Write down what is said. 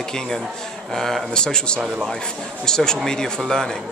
And the social side of life with social media for learning.